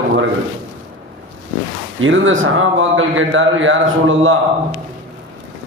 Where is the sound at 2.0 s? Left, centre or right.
Right.